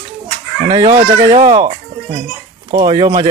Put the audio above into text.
Ini yo, jaga yo. Ko yo ma.